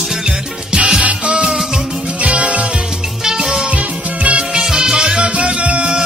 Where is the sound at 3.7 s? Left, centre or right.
Right.